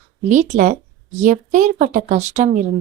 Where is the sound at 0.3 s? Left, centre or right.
Right.